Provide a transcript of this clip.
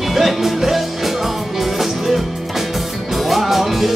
Then you let your armor slip while.